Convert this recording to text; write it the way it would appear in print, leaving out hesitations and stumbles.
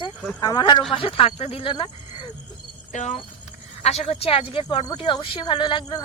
আমার আর ওপাশে থাকতে দিল না। তো আশা করছি আজকের পর্বটি অবশ্যই ভালো লাগবে।